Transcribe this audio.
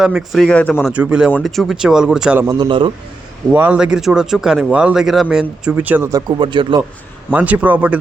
మీకు ఫ్రీగా అయితే మనం చూపించలేమండి. చూపించే వాళ్ళు కూడా చాలా మంది ఉన్నారు, వాళ్ళ దగ్గర చూడొచ్చు. కానీ వాళ్ళ దగ్గర మేము చూపించేంత తక్కువ బడ్జెట్లో మంచి ప్రాపర్టీ.